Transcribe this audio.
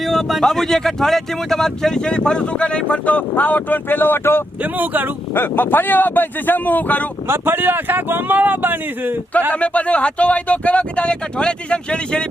બાબુજી, એક અઠવાડિયાથી હું તમારી શેરી શેરી ફરું છું કે નહીં ફરતો? આ ઓટો ને પેલો ઓટો. એ હું કરું? મગફળી એવા બંધ છે, શેમ હું કરું? મગફળીઓ આખા ગામમાં વાવવાની છે. તો તમે પછી હાથો વાયદો કરો કે તારે એક અઠવાડિયાથી શેમ શેરી શેરી?